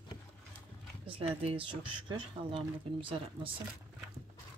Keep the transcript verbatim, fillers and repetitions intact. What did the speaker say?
Bizler deyiz çok şükür. Allah'ım bugünümüzü aratmasın.